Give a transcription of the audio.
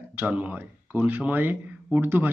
জন্ম হয়? কোন সময়ে উর্দু ভাষা?